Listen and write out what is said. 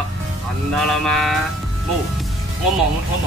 看到了吗？冇，我望。